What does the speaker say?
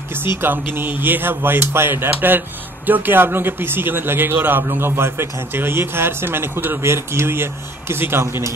किसी काम की नहीं है। ये है वाईफाई अडेप्टर जो कि आप लोगों के पीसी के अंदर लगेगा और आप लोगों का वाईफाई खींचेगा। ये खैर से मैंने खुद रिपेयर की हुई है, किसी काम की नहीं।